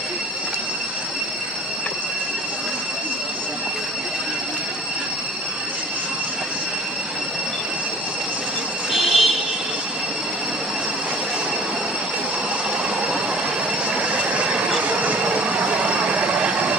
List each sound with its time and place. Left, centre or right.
8.9 s vehicle: centre
13.9 s vehicle: right
14.8 s train: right
15.4 s train: right